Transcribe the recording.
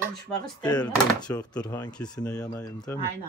Konuşmak istemiyorum. Derdim çoktur hangisine yanayım değil mi? Aynen.